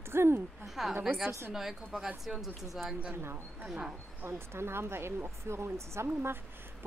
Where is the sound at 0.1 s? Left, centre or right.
Right.